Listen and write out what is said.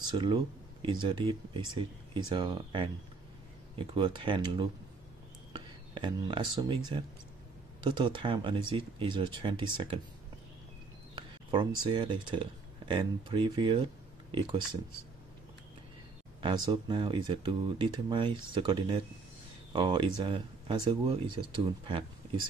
The loop is the deep is a n equal 10 loop, and assuming that total time analysis is 20 seconds. From their data and previous equations, as of now is to determine the coordinate or is a other word is a tool path is.